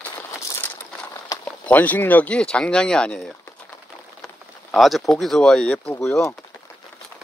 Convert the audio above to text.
번식력이 장난이 아니에요. 아주 보기 좋아요. 예쁘고요.